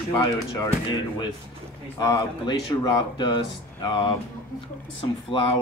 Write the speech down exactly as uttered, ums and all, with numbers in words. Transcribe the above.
Biochar in with uh, glacier rock dust, uh, some flour.